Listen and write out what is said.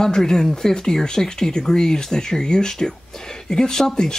150 or 60 degrees that you're used to. You get something